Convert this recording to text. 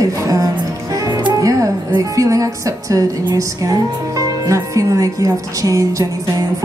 Yeah, like feeling accepted in your skin, not feeling like you have to change anything.